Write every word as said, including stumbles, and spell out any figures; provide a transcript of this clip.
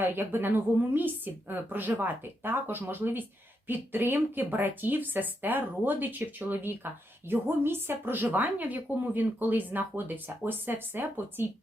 Якби на новому місці проживати. Також можливість підтримки братів, сестер, родичів чоловіка, його місця проживання, в якому він колись знаходився. Ось це все по цій.